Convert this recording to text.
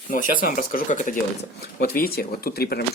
Но сейчас я вам расскажу, как это делается. Вот видите, вот тут три промежутка.